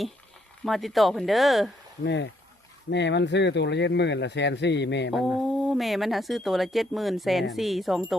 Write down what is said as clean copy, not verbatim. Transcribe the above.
มาติดต่อเพิ่นเด้อ แม่มันซื้อตัวละ 70,000 ละ 140,000 แม่มัน โอ้ แม่มันหาซื้อตัวละ 70,000 140,000 สองโต